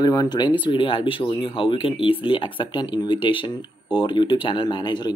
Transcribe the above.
Everyone, today in this video I'll be showing you how you can easily accept an invitation or YouTube channel manager.